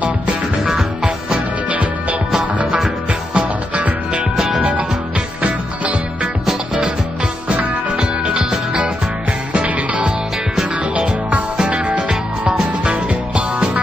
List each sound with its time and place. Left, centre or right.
1.0 s music: right
7.4 s music: right
12.4 s music: right
12.9 s music: right